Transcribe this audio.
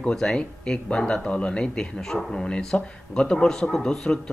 को चाहिँ एकभन्दा तल नै देख्न सक्नुहुनेछ। गत वर्षको दोस्रो।